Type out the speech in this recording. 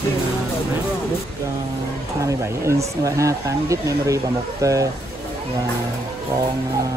MacBook 27 inch các bạn ha, 8 GB memory và 1T và con.